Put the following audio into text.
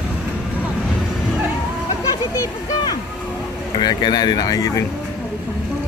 Pegang Siti, pegang. Biarkan lah dia nak main gitu.